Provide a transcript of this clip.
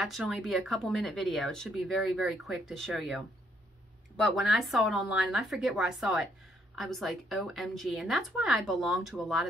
That should only be a couple minute video. It should be very, very quick to show you. But when I saw it online, and I forget where I saw it, I was like, OMG. And that's why I belong to a lot of